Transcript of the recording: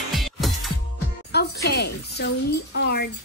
Okay, so we are